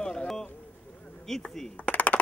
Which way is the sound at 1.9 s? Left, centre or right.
Left.